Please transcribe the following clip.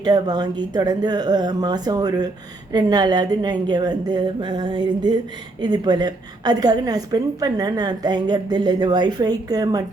வாங்கி தொடர்ந்து மாதம் ஒரு 2 நாளாவது நான் இங்கே வந்து இருந்து இது போல் அதுக்காக நான் ஸ்பெண்ட் பண்ண நான் தயங்குறது இல்லை. இந்த வைஃபைக்கு மட்டும்.